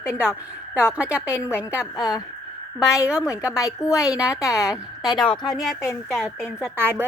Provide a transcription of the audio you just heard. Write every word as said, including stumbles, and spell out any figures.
เป็นดอกดอกเขาจะเป็นเหมือนกับเออ ใบก็เหมือนกับใบกล้วยนะ แต่แต่ดอกเขาเนี่ยเป็นจะเป็นสไตล์เบิร์ด